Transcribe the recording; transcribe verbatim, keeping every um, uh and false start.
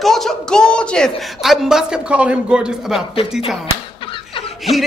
Gorgeous, gorgeous. I must have called him gorgeous about fifty times. He